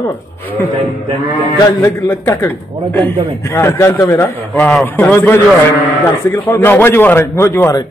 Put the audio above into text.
Diagne la kàkk bi. Wala Diagne Domaine. Waaw, Diagne Domaine ah. Waaw, boo ci wax rek. Diagne sigil xool. Non, boo ci wax rek, boo ci wax rek.